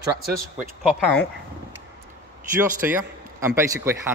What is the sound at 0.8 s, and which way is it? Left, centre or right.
Speech, centre.